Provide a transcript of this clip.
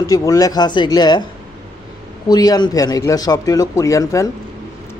লেখা আছে, এগুলা কোরিয়ান ফ্যান, এগুলা সবটি হলো কোরিয়ান ফ্যান।